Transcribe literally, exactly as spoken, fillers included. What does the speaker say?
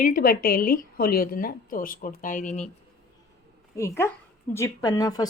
ಬಟ್ಟೆಯಲ್ಲಿ ಹೊಲಿಯೋದನ್ನು ತೋರಿಸ್ಕೊಡ್ತಾ ಇದ್ದೀನಿ. ಈಗ ಜಿಪ್ಪನ್ನು ಫಸ್ಟ್.